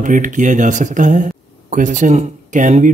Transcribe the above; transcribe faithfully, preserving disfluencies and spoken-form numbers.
Operate किया जा सकता है? Question, can we